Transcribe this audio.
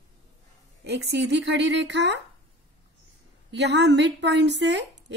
एक सीधी खड़ी रेखा, यहाँ मिड पॉइंट से।